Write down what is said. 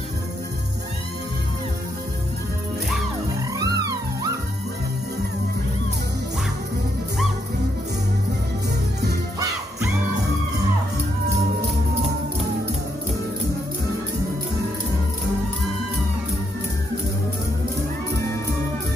(no speech)